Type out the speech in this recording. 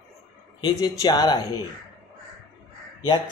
हे जे चार आहे, या.